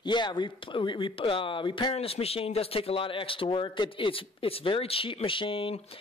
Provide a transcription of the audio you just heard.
Yeah, repairing this machine does take a lot of extra work. It's a very cheap machine.